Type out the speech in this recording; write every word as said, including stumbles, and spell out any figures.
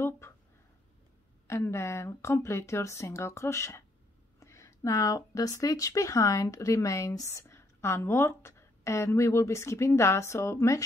Loop and then complete your single crochet. Now the stitch behind remains unworked and we will be skipping that, so make